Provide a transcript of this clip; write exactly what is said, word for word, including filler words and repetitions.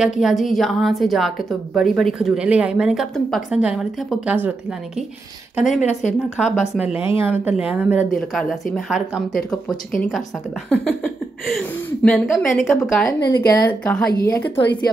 क्या किया जी, यहाँ से जाके तो बड़ी बड़ी खजूरें ले आए। मैंने कहा, अब तुम पाकिस्तान जाने वाले थे, आपको क्या ज़रूरत थी लाने की? कहते, मेरा सिर ना खा, बस मैं ले आया तो ले आया, मेरा दिल करदा सी, मैं हर काम तेरे को पूछ के नहीं कर सकता। मैंने कहा, मैंने कहा पकाया, मैंने कहा कहा ये है कि थोड़ी सी।